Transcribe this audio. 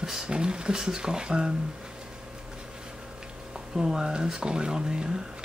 This one, this has got a couple of layers going on here.